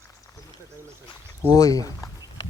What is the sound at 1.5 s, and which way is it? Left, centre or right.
Speech, left.